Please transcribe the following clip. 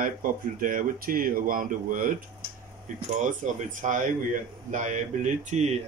Popularity around the world because of its high reliability.